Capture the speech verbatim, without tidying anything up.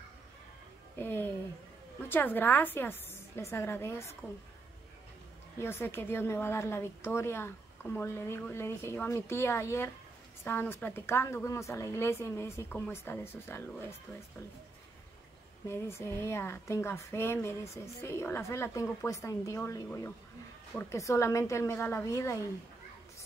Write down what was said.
Eh, muchas gracias, les agradezco. Yo sé que Dios me va a dar la victoria. Como le digo, le dije yo a mi tía ayer, estábamos platicando, fuimos a la iglesia y me dice, ¿cómo está de su salud? Esto, esto. Me dice ella, tenga fe, me dice, sí, yo la fe la tengo puesta en Dios, le digo yo, porque solamente Él me da la vida y